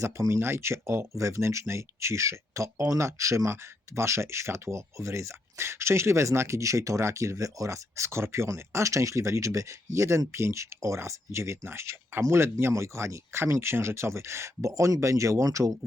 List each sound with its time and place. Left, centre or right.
0.0 s speech: right